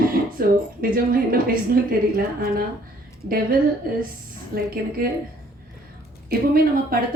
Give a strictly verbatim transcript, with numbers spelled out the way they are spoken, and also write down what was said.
So நிஜமாக என்ன பேசணும்னு தெரியல. ஆனால் devil is like, எனக்கு எப்போவுமே நம்ம படத்தை.